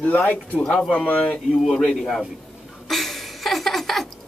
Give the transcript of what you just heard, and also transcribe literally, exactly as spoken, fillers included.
Like to have ama you already have it?